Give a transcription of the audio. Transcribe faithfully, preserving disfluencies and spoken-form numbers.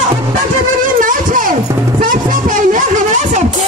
ओते जरूरी नहीं छै। सबसे पहिले हमरा सबके।